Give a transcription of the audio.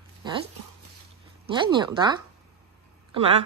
你还拧的？干嘛？